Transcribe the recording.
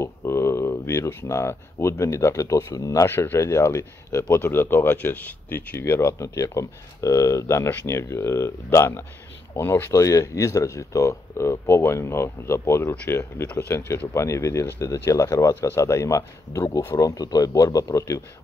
Virus na Udbini. Dakle, to su naše želje, ali potvrda toga će stići vjerojatno tijekom današnjeg dana. Ono što je izrazito povoljno za područje Ličko-senjske županije, vidjeli ste da cijela Hrvatska sada ima drugu frontu, to je borba protiv